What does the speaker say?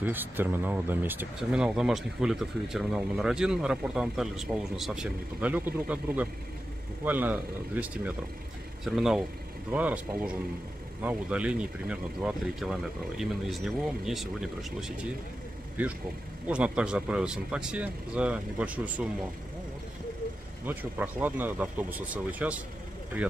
Из терминала Доместик. Терминал домашних вылетов и терминал номер 1 аэропорта Анталии расположены совсем неподалеку друг от друга, буквально 200 метров. Терминал 2 расположен на удалении примерно 2-3 километра. Именно из него мне сегодня пришлось идти пешком. Можно также отправиться на такси за небольшую сумму. Ну, вот. Ночью прохладно, до автобуса целый час. Приятно.